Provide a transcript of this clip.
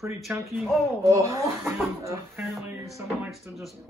Pretty chunky. Oh. And apparently someone likes to just